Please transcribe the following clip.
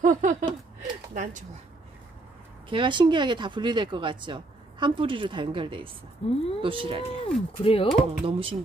난 좋아. 걔가 신기하게 다 분리될 것 같죠? 한 뿌리로 다 연결돼 있어. 노시라리아. 그래요? 너무 신기해.